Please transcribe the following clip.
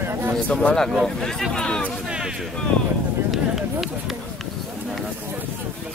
Z tą Malagą.